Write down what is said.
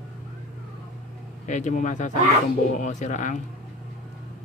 Kaya di mo masasabi kung buo o sira ang.